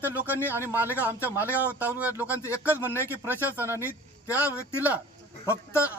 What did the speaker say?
लोकांनी आणि मालेगाव, आमच्या मालेगाव तालुक्यात लोकांचं एकच म्हणणं आहे की प्रशासनाने त्या व्यक्तीला फक्त.